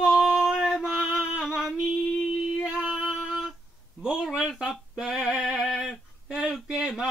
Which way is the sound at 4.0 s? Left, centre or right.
Centre.